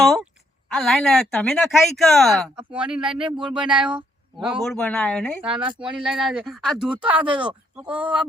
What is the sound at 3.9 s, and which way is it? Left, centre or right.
Speech, centre.